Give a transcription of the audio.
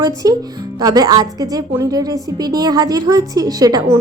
করেছি। তবে আজকে যে পনিরের রেসিপি নিয়ে হাজির হয়েছি সেটা।